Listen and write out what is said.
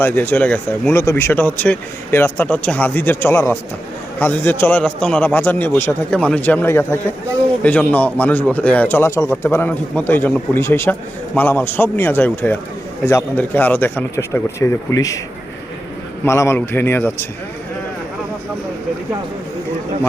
দিয়ে চলে গেছে। মূলত বিষয়টা হচ্ছে এই রাস্তাটা হচ্ছে হাজিদের চলার রাস্তা। হাজিদের চলার রাস্তা, ওনারা বাজার নিয়ে বসে থাকে, মানুষ জ্যাম লেগে থাকে, এই জন্য মানুষ চলাচল করতে পারে না ঠিকমতো। এই জন্য পুলিশ আইসা মালামাল সব নিয়ে যায় উঠে। এই যে আপনাদেরকে আরও দেখানোর চেষ্টা করছি, এই যে পুলিশ মালামাল উঠে নিয়ে যাচ্ছে।